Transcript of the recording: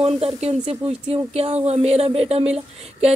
Phone करके उनसे पूछती हूँ क्या हुआ, मेरा बेटा मिला?